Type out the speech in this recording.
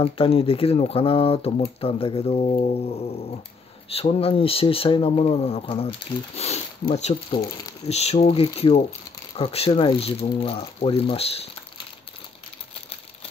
簡単にできるのかなと思ったんだけど、そんなに精細なものなのかなっていう、まあ、ちょっと衝撃を隠せない自分がおります。